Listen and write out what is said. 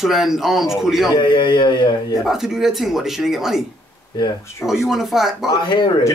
And Arms Corleone. Yeah. They're about to do their thing. What, they shouldn't get money? Yeah. Oh, you want to fight, bro? I hear it.